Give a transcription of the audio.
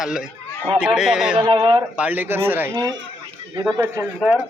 चाललोय. तिकडे पाडलेकर सर आहे. विरुद्ध चिंचघर.